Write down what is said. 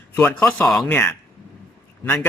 ส่วนข้อ 2 เนี่ย นั่นก็